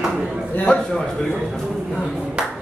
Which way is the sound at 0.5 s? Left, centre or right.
Left.